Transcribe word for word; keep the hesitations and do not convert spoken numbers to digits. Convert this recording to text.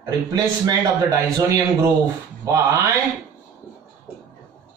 Replacement of the diazonium group by.